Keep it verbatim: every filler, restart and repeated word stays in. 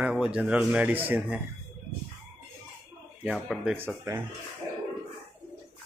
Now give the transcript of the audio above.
वो general medicine है, यहाँ पर देख सकते हैं।